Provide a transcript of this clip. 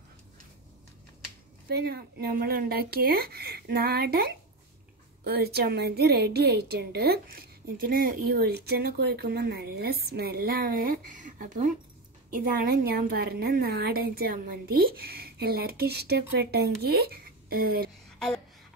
ഇപ്പം നമ്മളുണ്ടാക്കിയ നാടൻ ഒരു ചമ്മന്തി റെഡി ആയിട്ടുണ്ട്. ഇതിന് ഈ വെളിച്ചെണ്ണ കുഴക്കുമ്പോൾ നല്ല സ്മെല്ലാണ്. അപ്പം ഇതാണ് ഞാൻ പറഞ്ഞ നാടൻ ചമ്മന്തി. എല്ലാവർക്കും ഇഷ്ടപ്പെട്ടെങ്കിൽ.